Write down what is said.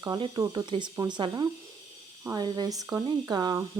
2 to 3 spoons అలా oil వేసుకొని ఇంకా.